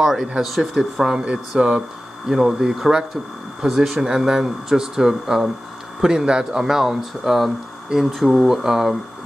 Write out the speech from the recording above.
It has shifted from its the correct position, and then just to put in that amount into